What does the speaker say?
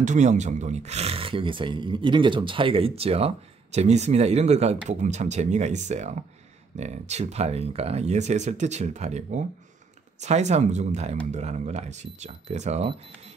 한두 명 정도니까 여기서 이런 게 좀 차이가 있죠. 재미있습니다. 이런 걸 보면 참 재미가 있어요. 네, 7, 8이니까 2에서 했을 때 7, 8이고 4, 2, 3은 무조건 다이아몬드라는 걸 알 수 있죠. 그래서